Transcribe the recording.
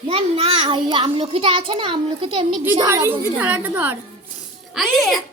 না না, ওই আমলকিটা আছে না, আমলকিটা এমনি বিশাল লবণ। থালাটা ধর।